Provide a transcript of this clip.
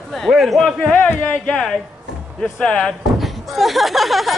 Wait a minute. Well, if you're here, you ain't gay. You're sad.